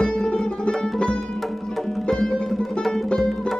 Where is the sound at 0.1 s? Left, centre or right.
Centre.